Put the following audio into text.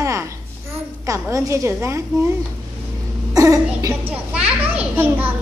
À? Cảm ơn chia chở rác nhé. Để con chở rác ấy, để con.